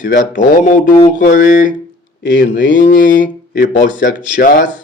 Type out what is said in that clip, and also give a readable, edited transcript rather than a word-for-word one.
Святому Духові, і нині, і повсякчас,